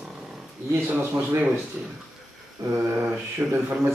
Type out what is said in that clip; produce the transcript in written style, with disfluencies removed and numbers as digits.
Є у нас можливості щодо інформаційної.